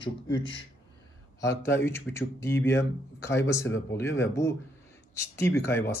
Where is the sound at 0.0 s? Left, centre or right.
Centre.